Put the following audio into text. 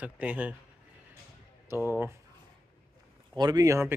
सकते हैं। तो और भी यहाँ पे।